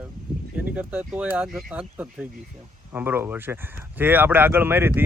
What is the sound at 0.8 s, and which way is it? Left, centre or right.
Speech, centre.